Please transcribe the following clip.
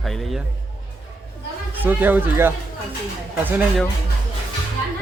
ખાઈ લઈએ. શું કેવું જીગા? કશું નહીં કેવું?